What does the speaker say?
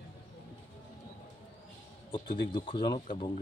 অত্যধিক দুঃখজনক এবং।